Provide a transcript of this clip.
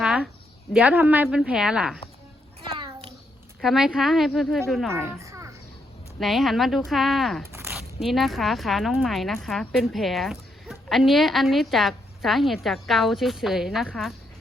คะเดี๋ยวทำไมเป็นแผลล่ะ ทำไมคะให้เพื่อนๆดูหน่อย ไหนหันมาดูค่ะ นี่นะคะขาน้องใหม่นะคะ เป็นแผล อันนี้จากสาเหตุจากเกาเฉยๆนะคะ